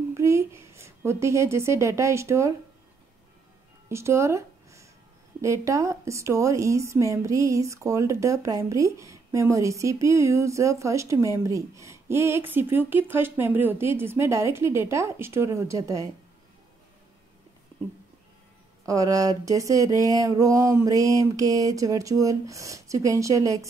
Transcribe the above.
होती है, जैसे data store is memory is called the primary memory. CPU use first memory. ये एक CPU की फर्स्ट मेमोरी होती है जिसमें directly data store हो जाता है। और जैसे RAM, ROM, RAM, cache, virtual sequential.